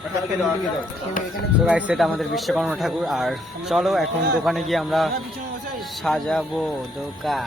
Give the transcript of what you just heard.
তো গাইস, সেটা আমাদের বিশ্বকর্মা ঠাকুর। আর চলো এখন দোকানে গিয়ে আমরা সাজাবো দোকান।